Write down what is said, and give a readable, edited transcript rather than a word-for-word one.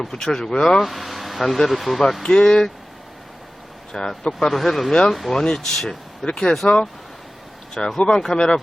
붙여주고요. 반대로 두 바퀴. 자, 똑바로 해놓으면 원위치. 이렇게 해서 자, 후방 카메라.